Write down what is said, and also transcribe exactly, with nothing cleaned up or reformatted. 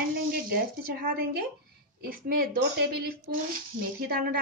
लेंगे, गैस पे चढ़ा देंगे। इसमें दो टेबल स्पून मेथी दाना।